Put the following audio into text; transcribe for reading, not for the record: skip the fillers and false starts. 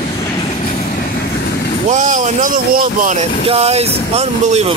Wow, another Warbonnet. Guys, unbelievable.